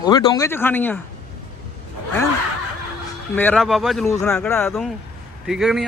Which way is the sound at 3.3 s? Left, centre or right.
Centre.